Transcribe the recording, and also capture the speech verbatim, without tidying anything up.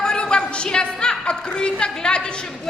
Говорю вам честно, открыто, глядячи в.